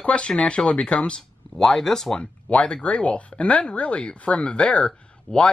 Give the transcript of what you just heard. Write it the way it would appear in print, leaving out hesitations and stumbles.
The question naturally becomes, why this one? Why the Greywolf? And then really, from there, why